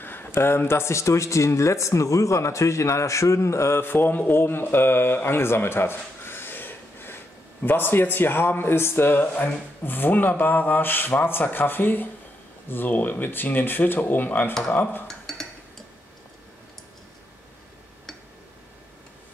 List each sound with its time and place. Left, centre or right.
0.0 s speech: left
3.8 s speech: left
15.0 s dishes: centre